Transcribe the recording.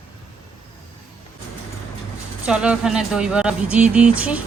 চলো এখানে দই বড়া ভিজিয়ে দিয়েছি।